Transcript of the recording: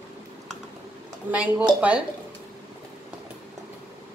Mango pulp.